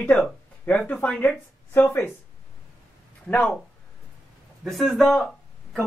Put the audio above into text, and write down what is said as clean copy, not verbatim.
You have to find its surface. Now, this is the